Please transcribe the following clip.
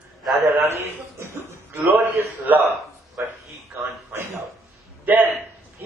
Radharani's glorious love, but he can't find out. Then he